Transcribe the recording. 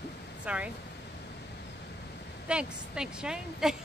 Sorry. Thanks, Shane.